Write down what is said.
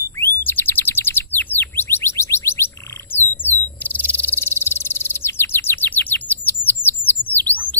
(no speech)